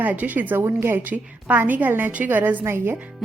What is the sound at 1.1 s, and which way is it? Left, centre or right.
A woman's voice, right.